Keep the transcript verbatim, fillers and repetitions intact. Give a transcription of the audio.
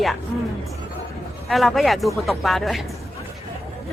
อ่ะอืม แล้วเราก็อยากดูคนตกปลาด้วย